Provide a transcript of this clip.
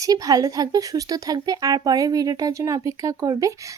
ভালো থাকবে, সুস্থ থাকবে, আর পরের ভিডিওটার জন্য অপেক্ষা করবে।